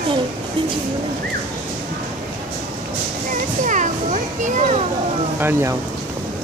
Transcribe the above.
Andiamo.